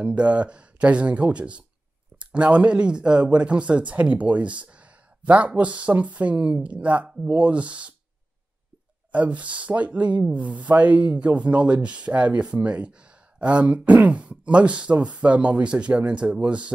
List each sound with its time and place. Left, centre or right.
0.0 s speech: centre
9.1 s speech: centre